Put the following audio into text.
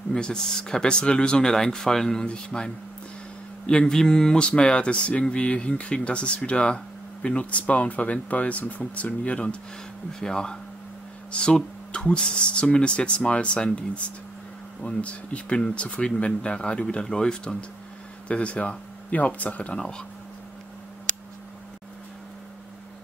Mir ist jetzt keine bessere Lösung nicht eingefallen und ich meine, irgendwie muss man ja das irgendwie hinkriegen, dass es wieder benutzbar und verwendbar ist und funktioniert und ja, so tut's zumindest jetzt mal seinen Dienst. Und ich bin zufrieden, wenn der Radio wieder läuft und das ist ja die Hauptsache dann auch.